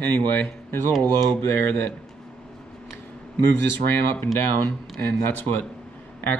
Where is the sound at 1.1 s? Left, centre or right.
Left.